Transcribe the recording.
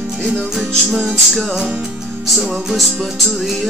In a rich man's car. So I whispered to the